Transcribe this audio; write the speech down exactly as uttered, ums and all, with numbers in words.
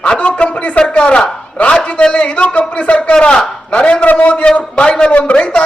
ಅದು ಕಂಪನಿ ಸರ್ಕಾರ. ರಾಜ್ಯದಲ್ಲಿ ಇದು ಕಂಪನಿ ಸರ್ಕಾರ. ನರೇಂದ್ರ ಮೋದಿ ಅವ್ರ ಬಾಯಿನಲ್ಲಿ ಒಂದು ರೈತ.